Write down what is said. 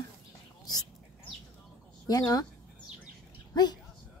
Psst. Yang oh. Hoy.